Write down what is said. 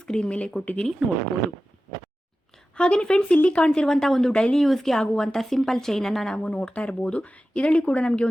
Screen ಮೇಲೆ ಕೊಟ್ಟಿದ್ದೀನಿ, ನೋಡ್ಬೋದು. ಹಾಗೆಯೇ ಫ್ರೆಂಡ್ಸ್, ಇಲ್ಲಿ ಕಾಣ್ತಿರುವಂಥ ಒಂದು ಡೈಲಿ ಯೂಸ್ಗೆ ಆಗುವಂಥ ಸಿಂಪಲ್ ಚೈನನ್ನು ನಾವು ನೋಡ್ತಾ ಇರ್ಬೋದು. ಇದರಲ್ಲಿ ಕೂಡ ನಮಗೆ.